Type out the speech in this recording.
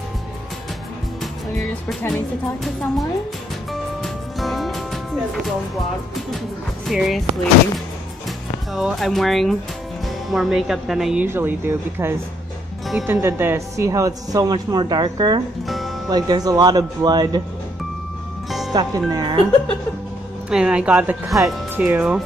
So you're just pretending to talk to someone? He has his own vlog. Seriously. So I'm wearing more makeup than I usually do because Ethan did this. See how it's so much more darker? Like there's a lot of blood stuck in there. And I got the cut too.